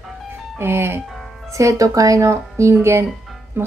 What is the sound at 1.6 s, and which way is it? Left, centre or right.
Speech, right.